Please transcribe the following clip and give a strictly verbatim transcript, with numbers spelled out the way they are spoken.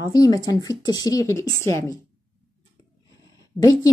عظيمة في التشريع الإسلامي. بين.